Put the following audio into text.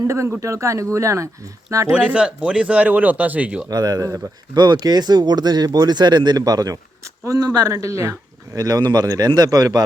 രണ്ട് പെൺകുട്ടികൾക്ക് അനുകൂലമാണ് നാട്ടുകാർ. പോലീസുകാർ പോലും ഒത്താശ ചെയ്യിക്കുക. അതെ അതെ. ഇപ്പോൾ കേസ് കൊടുത്തതിന് ശേഷം പോലീസുകാർ എന്തെങ്കിലും പറഞ്ഞോ? ഒന്നും പറഞ്ഞിട്ടില്ല. ഇല്ല, ഒന്നും പറഞ്ഞില്ല. എന്താ ഇപ്പോൾ അവർ?